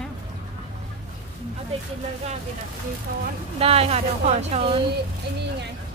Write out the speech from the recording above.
เอาไปกินเลยก็กินอ่ะมีช้อน ได้ค่ะ เดี๋ยวขอช้อน ไอ้นี่ไง